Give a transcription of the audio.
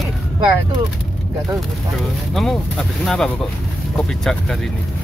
Wah, itu nggak tahu. Kamu habis kenapa kok bijak hari ini?